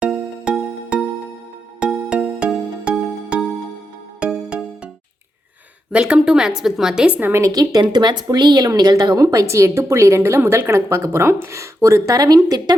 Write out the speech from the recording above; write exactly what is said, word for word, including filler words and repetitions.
Welcome to Maths with Mathesh. நம்ம இன்னைக்கு tenth maths புள்ளியியலும் நிகழ்தகவும் பயிற்சி எட்டு புள்ளி ரெண்டில் முதல் கணக்கு பார்க்க போகிறோம். ஒரு தரவின் திட்ட.